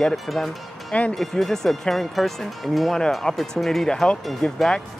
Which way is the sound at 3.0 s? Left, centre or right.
Centre.